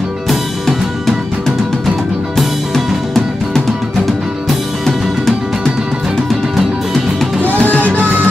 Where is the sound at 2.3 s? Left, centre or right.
Centre.